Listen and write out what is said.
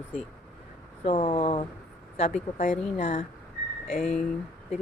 So, sabi ko kay Rina, eh,